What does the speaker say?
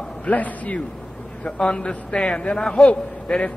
Bless you to understand. And I hope that if